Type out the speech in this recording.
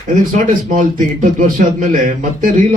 It's not a small thing. 20 ವರ್ಷ ಆದ್ಮೇಲೆ ಮತ್ತೆ ರೀ.